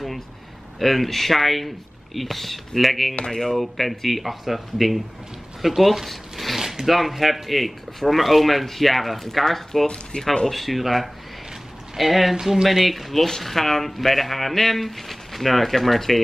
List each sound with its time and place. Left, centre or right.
0.7 s speech: centre
3.3 s speech: left
3.5 s speech: centre
10.1 s speech: left
10.5 s speech: centre
12.4 s speech: centre
12.6 s speech: centre